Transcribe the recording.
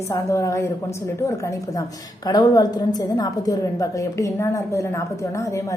சார்ந்தவராக இருக்கும்னு சொல்லிட்டு ஒரு கணிப்பு தான். கடவுள் வாழ்த்துடன் சேர்ந்து 41 வெண்பாக்கள். எப்படி இன்னா 40ல் 41 அதே மாதிரி.